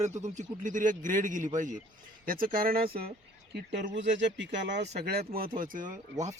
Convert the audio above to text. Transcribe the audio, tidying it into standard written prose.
तुमची कुठली तरी एक ग्रेड गेली पाहिजे. याचं कारण असं की टरबुजाच्या पिकाला सगळ्यात महत्त्वाचं वाफ.